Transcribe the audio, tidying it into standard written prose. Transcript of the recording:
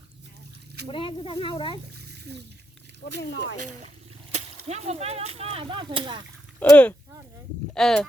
บ่ได้แห้งคือทางเฮาได้ กดหน่อย ยังบ่ไปรับป้าบ่เพิ่นว่า เออ เออ